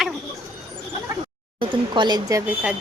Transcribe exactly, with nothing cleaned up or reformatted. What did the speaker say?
নতুন কলেজ যাবে তার।